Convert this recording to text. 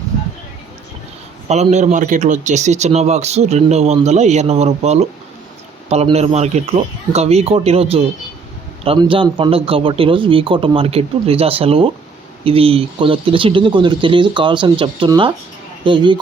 పలమనేరు మార్కెట్లో వచ్చేసి చిన్న బాక్సు 280 రూపాయలు పలమనేరు మార్కెట్లో. ఇంకా వీకోట్ ఈరోజు రంజాన్ పండుగ కాబట్టి ఈరోజు వీకోట మార్కెట్ రిజా సెలవు. ఇది కొందరు తెలిసి ఉంటుంది, కొందరు తెలియదు, కావాల్సిన చెప్తున్నా.